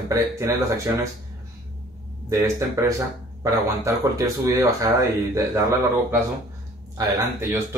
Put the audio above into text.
Tienes las acciones de esta empresa para aguantar cualquier subida y bajada y darle a largo plazo, adelante. Yo